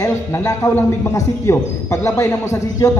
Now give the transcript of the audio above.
Elf, nanglakaw lang mig mga sityo. Paglabay namo sa sityo.